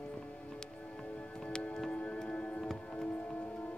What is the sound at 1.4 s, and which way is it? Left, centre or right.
Music, centre.